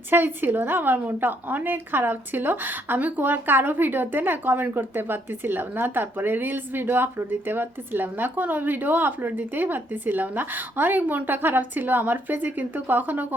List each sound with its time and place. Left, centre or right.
0.1 s a woman's voice: right